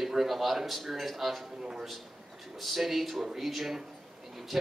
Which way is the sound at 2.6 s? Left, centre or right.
Centre.